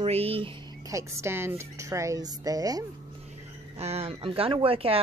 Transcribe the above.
Three cake stand trays there. I'm going to work out.